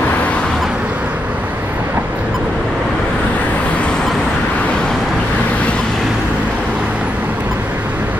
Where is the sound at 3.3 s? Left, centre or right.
Centre.